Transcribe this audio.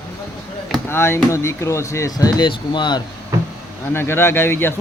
આ એમનો દીકરો છે શૈલેષ કુમાર. આના ગ્રાહક આવી ગયા.